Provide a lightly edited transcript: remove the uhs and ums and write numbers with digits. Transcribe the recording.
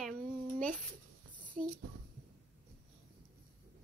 Missy.